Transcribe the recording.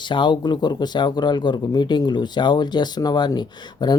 సేవకుల కొరకు, సేవకురాల కొరకు మీటింగులు, సేవలు చేస్తున్న వారిని.